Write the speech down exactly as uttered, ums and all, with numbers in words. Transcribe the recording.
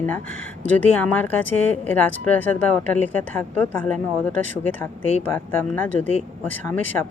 না। যদি আমার কাছে রাজপ্রাসাদ বা অট্টালিকা থাকতো, তাহলে আমি অতটা সুখে থাকতেই পারতাম না, যদি ও স্বামীর।